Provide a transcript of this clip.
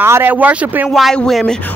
All that worshiping white women.